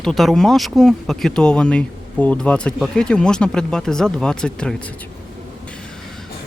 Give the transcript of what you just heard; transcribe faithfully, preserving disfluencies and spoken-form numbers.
Тут ромашку пакетований по двадцять пакетів можна придбати за двадцять тридцять.